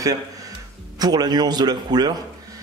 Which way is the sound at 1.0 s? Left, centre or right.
Right.